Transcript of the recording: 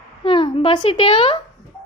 बसिदेऊ।